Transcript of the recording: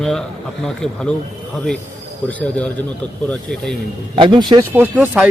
আপনাকে ভালোভাবে পরিষেবা দেওয়ার জন্য তৎপর আছে, এটাই আমি বলব। একদম শেষ প্রশ্ন,